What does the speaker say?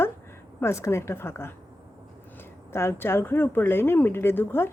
মাঝখানে একটা ফাঁকা। তার 4 ঘরের উপর লাইনে মিডিলে 2 ঘর।